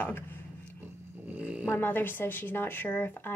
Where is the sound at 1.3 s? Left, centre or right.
Centre.